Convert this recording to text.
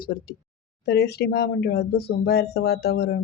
वरती. तर ST महामंडळात बसून बाहेरचं वातावरण.